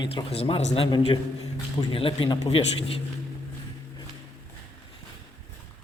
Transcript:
Trochę zmarznę, będzie później lepiej na powierzchni.